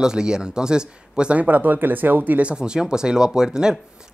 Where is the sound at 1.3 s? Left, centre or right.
Right.